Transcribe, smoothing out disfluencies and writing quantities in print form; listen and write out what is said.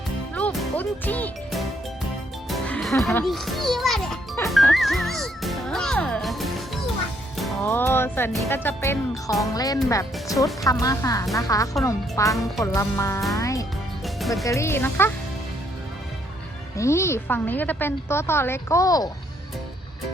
รูปอุนจิ อันนี้ขี้ว่ะเนี่ย เออ โอ้ส่วนนี้ก็จะเป็นของเล่นแบบชุดทำอาหารนะคะ ขนมปังผลไม้เบเกอรี่นะคะ นี่ฝั่งนี้ก็จะเป็นตัวต่อเลโก้